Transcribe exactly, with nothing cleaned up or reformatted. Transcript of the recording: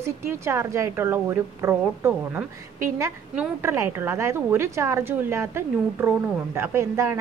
Positive ചാർജായിട്ടുള്ള ഒരു പ്രോട്ടോണും പിന്നെ ന്യൂട്രലായിട്ടുള്ള, അതായത് ഒരു ചാർജും ഇല്ലാത്ത ന്യൂട്രോണും ഉണ്ട്. അപ്പോൾ എന്താണ്?